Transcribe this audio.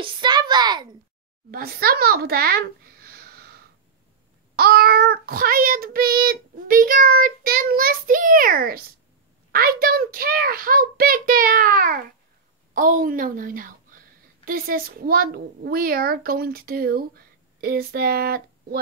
Seven! But some of them are quite a bit bigger than last year's. I don't care how big they are. Oh, no, no, no. This is what we are going to do, is that